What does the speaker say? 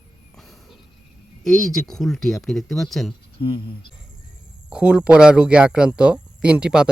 এই যে খুলটি আপনি দেখতে পাচ্ছেন, খুল পড়া রোগে আক্রান্ত তিনটি পাতা।